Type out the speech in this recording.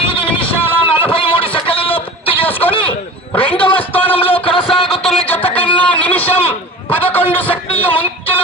5 నిమిషాల 43 సెకండ్లలో పూర్తి చేసుకుని రెండవ స్థానంలో కొనసాగుతున్న జత కన్నా నిమిషం 11 సెకండ్లు ముందు.